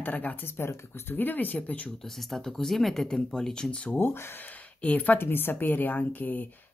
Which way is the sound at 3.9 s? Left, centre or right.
Left.